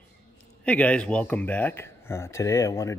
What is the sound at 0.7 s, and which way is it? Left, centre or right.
Speech, centre.